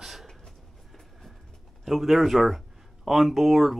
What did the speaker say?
Over there's our onboard